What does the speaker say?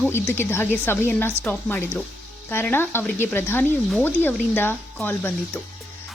ಇದ್ದಕ್ಕಿದ್ದ ಹಾಗೆ ಸಭೆಯನ್ನ ಸ್ಟಾಪ್ ಮಾಡಿದ್ರು. ಕಾರಣ, ಅವರಿಗೆ ಪ್ರಧಾನಿ ಮೋದಿ ಅವರಿಂದ ಕಾಲ್ ಬಂದಿತ್ತು.